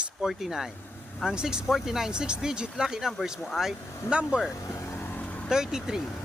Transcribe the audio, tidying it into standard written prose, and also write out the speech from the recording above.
49. Ang 649 6-digit lucky numbers mo ay number 33,